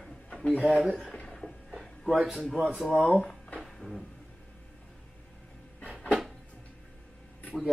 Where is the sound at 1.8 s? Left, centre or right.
Centre.